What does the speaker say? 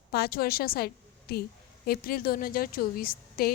5 वर्षासाठी एप्रिल 2024 ते.